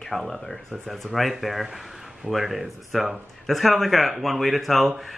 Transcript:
Cow leather. So it says right there what it is. So that's kind of like a one way to tell.